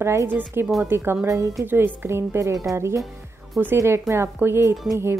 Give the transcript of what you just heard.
Price इसकी बहुत ही कम रहेगी, जो स्क्रीन पे रेट आ रही है उसी रेट में आपको ये इतनी हेवी।